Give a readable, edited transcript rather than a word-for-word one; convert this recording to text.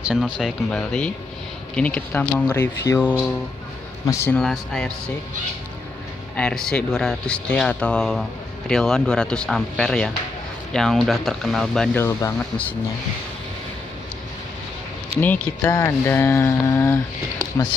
Channel saya kembali. Kini kita mau nge-review mesin las ARC 200T atau Rilon 200 ampere ya, yang udah terkenal bandel banget mesinnya. Ini kita ada mesin.